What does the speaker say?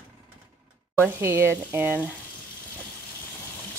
Go ahead and